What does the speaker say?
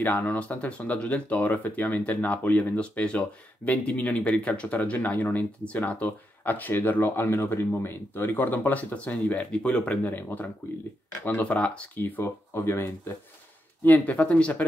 Nonostante il sondaggio del Toro, effettivamente il Napoli, avendo speso 20 milioni per il calciatore a gennaio, non è intenzionato a cederlo, almeno per il momento. Ricorda un po' la situazione di Verdi, poi lo prenderemo, tranquilli, quando farà schifo, ovviamente. Niente, fatemi sapere.